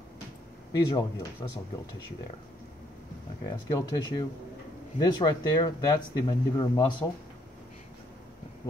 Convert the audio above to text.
These are all gills. That's all gill tissue there. Okay, that's gill tissue. This right there, that's the mandibular muscle.